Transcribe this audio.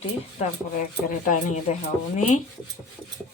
তারপরে একবারে ডাইনিংয়ে দেখাবো নি।